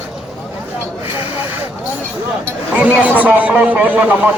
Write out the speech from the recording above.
Seniors విభాగంలో పేర్లు నమోదు.